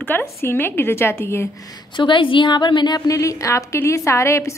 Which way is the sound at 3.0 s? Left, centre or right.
Left.